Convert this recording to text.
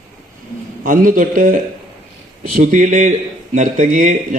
അന്ന് തൊട്ട് ശ്രുതിയിലെ നർത്തകിയെ.